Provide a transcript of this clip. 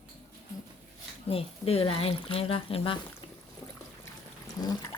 นี่ดื้อหลายเห็นปะเห็นปะ